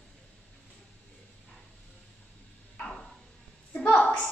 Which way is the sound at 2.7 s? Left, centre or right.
Centre.